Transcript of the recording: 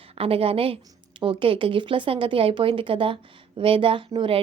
అనగానే, ఓకే ఇక గిఫ్ట్ల సంగతి అయిపోయింది కదా, వేద నువ్వు రెడీ.